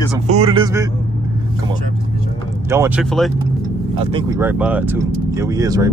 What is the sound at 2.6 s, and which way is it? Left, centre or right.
Speech, centre.